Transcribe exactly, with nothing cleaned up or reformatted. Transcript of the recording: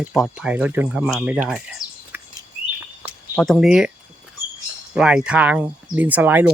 ปลอดภัยรถยนต์เข้ามาไม่ได้ เพราะตรงนี้ ไหลทางดินสไลด์ลง